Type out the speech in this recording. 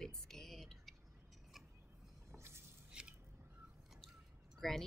Bit scared. Granny.